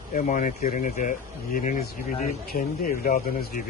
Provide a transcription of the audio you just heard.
Emanetlerini de yeğeniniz gibi değil, kendi evladınız gibi.